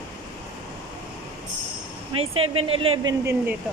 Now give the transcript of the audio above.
May 7-Eleven din dito.